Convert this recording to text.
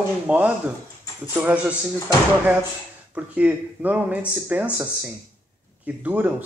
Algum modo, o teu raciocínio está correto, porque normalmente se pensa assim, que duram.